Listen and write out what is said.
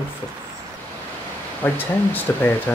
I tend to pay attention.